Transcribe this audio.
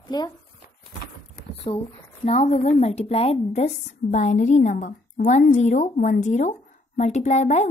Clear? So now we will multiply this binary number 1010 multiply by.